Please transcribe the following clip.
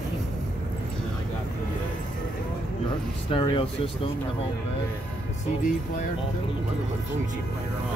And then I got the Your stereo system, the whole bit. The CD player too? CD player.